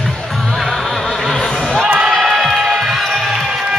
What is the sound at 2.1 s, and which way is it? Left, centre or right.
Crowd, centre.